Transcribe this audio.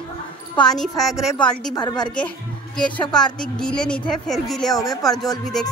पानी फेंक रहे बाल्टी भर भर के। केशव कार्तिक गीले नहीं थे, फिर गीले हो गए। परजोल भी देख।